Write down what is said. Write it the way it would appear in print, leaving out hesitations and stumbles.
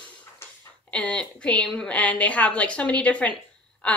And cream, and they have like so many different